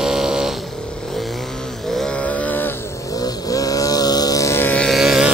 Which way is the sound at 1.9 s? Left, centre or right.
Centre.